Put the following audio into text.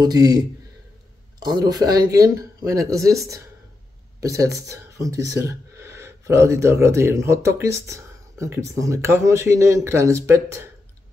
Die Anrufe eingehen, wenn etwas ist. Besetzt von dieser Frau, die da gerade ihren Hotdog isst. Dann gibt es noch eine Kaffeemaschine, ein kleines Bett.